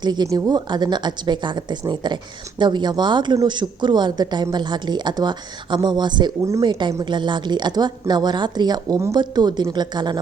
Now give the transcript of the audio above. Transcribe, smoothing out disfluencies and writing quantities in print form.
ನೀವು ಅದನ್ನು ಹಚ್ಚಬೇಕಾಗತ್ತೆ ಸ್ನೇಹಿತರೆ. ನಾವು ಯಾವಾಗಲೂ ಶುಕ್ರವಾರದ ಟೈಮಲ್ಲಾಗಲಿ ಅಥವಾ ಅಮಾವಾಸ್ಯೆ ಹುಣ್ಣಿಮೆ ಟೈಮ್ಗಳಲ್ಲಾಗಲಿ ಅಥವಾ ನವರಾತ್ರಿಯ 9 ದಿನಗಳ ಕಾಲ.